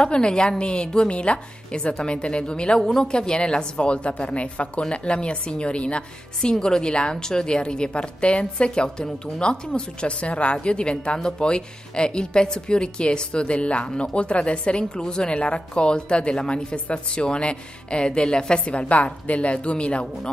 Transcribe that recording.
Proprio negli anni 2000, esattamente nel 2001, che avviene la svolta per Neffa con La mia signorina, singolo di lancio di Arrivi e Partenze che ha ottenuto un ottimo successo in radio, diventando poi il pezzo più richiesto dell'anno, oltre ad essere incluso nella raccolta della manifestazione del Festival Bar del 2001.